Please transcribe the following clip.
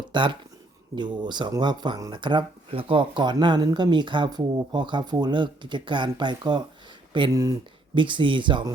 ตัสอยู่สองฝากฝั่งนะครับ แล้วก็ก่อนหน้านั้นก็มีคาฟูพอคาฟูเลิกกิจการไปก็เป็นบิ๊กซีสอง